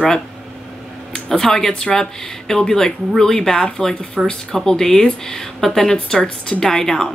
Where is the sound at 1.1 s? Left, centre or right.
Centre.